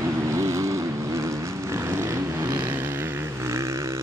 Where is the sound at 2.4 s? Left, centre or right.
Right.